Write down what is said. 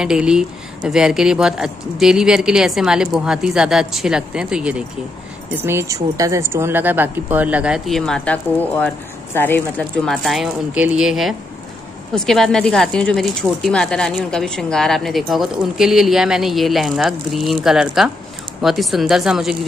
Daily wear के लिए बहुत डेली वेयर के लिए ऐसे माले बहुत ही ज़्यादा अच्छे लगते हैं। तो ये देखिए, इसमें ये छोटा सा स्टोन लगा है, बाकी पर्ल लगा है। तो ये माता को और सारे मतलब जो माताएं हैं उनके लिए है। उसके बाद मैं दिखाती हूँ जो मेरी छोटी माता रानी, उनका भी श्रृंगार आपने देखा होगा। तो उनके लिए लिया है मैंने ये लहंगा ग्रीन कलर का, बहुत ही सुंदर सा मुझे।